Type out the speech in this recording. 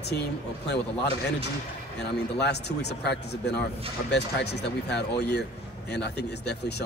Team, we're playing with a lot of energy, and I mean, the last 2 weeks of practice have been our best practice that we've had all year, and I think it's definitely shown.